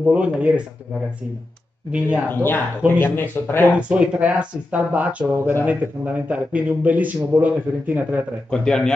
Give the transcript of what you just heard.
Bologna ieri è stato un ragazzino Vignato, con i suoi tre assist al bacio, veramente fondamentale. Quindi un bellissimo Bologna-Fiorentina 3-3. Quanti anni